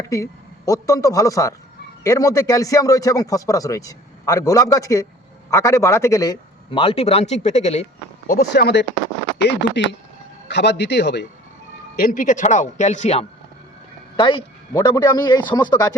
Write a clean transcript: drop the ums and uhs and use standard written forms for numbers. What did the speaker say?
একটি অত্যন্ত ভালো সার। এর মধ্যে ক্যালসিয়াম রয়েছে এবং ফসফরাস রয়েছে। আর গোলাপ গাছকে আকারে বাড়াতে গেলে, মাল্টি ব্রাঞ্চিং পেতে গেলে অবশ্যই আমাদের এই দুটি খাবার দিতেই হবে, এনপিকে ছাড়াও ক্যালসিয়াম। তাই মোটামুটি আমি এই সমস্ত গাছে।